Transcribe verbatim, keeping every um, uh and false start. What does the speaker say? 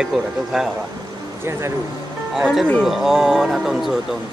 过了，都开好了。现在在录。哦，在录哦，那动作动作。